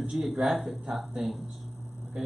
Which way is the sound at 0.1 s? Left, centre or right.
Centre.